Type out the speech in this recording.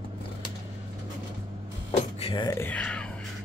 Okay.